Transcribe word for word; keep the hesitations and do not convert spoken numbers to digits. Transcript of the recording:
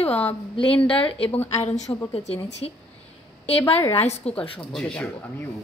Blender এবং iron সম্পর্কে জেনেছি, এবার রাইস কুকার সম্পর্কে জানবো। আমি।